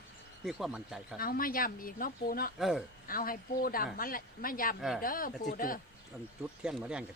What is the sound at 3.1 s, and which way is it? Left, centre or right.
Speech, left.